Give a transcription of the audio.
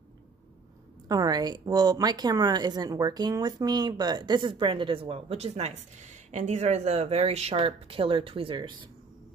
All right, well, my camera isn't working with me, but this is branded as well, which is nice. And these are the very sharp killer tweezers.